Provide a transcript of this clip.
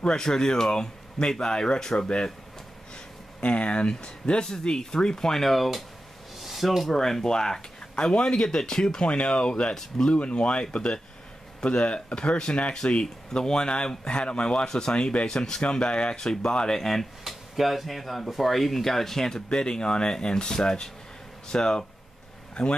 RetroDuo, made by Retro-Bit. And this is the 3.0 silver and black. I wanted to get the 2.0 that's blue and white, but the person actually, the one I had on my watch list on eBay, some scumbag actually bought it and got his hands on it before I even got a chance of bidding on it and such. So I went